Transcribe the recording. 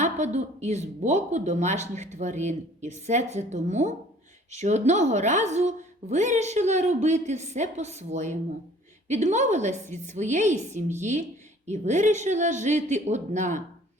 Нападу із боку домашніх тварин. І все це тому, що одного разу вирішила робити все по-своєму. Відмовилась від своєї сім'ї і вирішила жити одна.